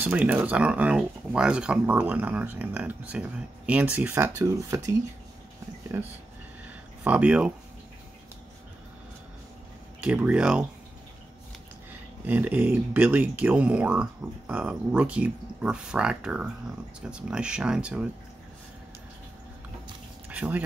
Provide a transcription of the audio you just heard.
Somebody knows. I don't know why is it called Merlin. I don't understand that. Let's see if Ansu Fati, I guess. Fabio, Gabriel, and a Billy Gilmour rookie refractor. It's got some nice shine to it. I feel like